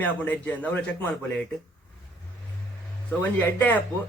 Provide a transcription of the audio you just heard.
ಆಪುಂಡು ಹೆಜ್ಜೆ ಅಂದ್ ಅವಳ ಚೆಕ್ ಮಲ್ಪೊಲಿ ಐಟ್. ಸೊ ಒಂಜಿ ಎಡ್ಡೆ ಆ್ಯಪ್.